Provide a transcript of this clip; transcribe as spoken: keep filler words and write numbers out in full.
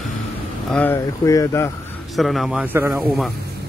Hi, goeiedag, Suriname en Suriname Oma.